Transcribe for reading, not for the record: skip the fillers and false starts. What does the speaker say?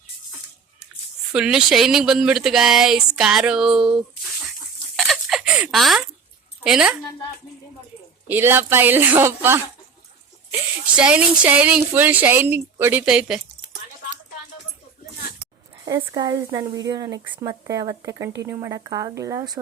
Full shining ಬಂದ್ಬಿಡ್ತು guys car. ಆ ಏನ? ಇಲ್ಲಪ್ಪ, ಇಲ್ಲಪ್ಪ, shining shining, full shining ಹೊಡಿತೈತೆ. Yes guys, ನಾನು ವೀಡಿಯೋನ ನೆಕ್ಸ್ಟ್ ಮತ್ತೆ ಅವತ್ತೇ ಕಂಟಿನ್ಯೂ ಮಾಡೋಕ್ಕಾಗಲ್ಲ. ಸೊ.